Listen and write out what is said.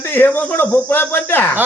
ఏమో కూడా బొక్కులా పంట.